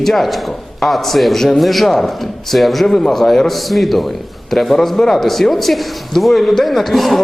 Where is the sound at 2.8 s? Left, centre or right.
Centre.